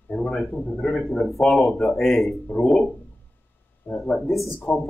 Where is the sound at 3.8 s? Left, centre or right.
Left.